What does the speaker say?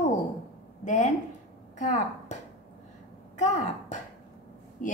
Then, cup. Cup.